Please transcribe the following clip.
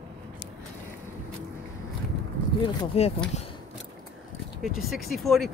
Beautiful vehicle. Get your 60/40.